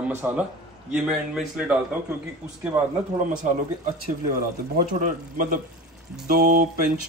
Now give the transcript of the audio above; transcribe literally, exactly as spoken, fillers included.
मसाला ये मैं एंड में इसलिए डालता हूँ क्योंकि उसके बाद ना थोड़ा मसालों के अच्छे फ्लेवर आते हैं। बहुत छोटा, मतलब दो पिंच।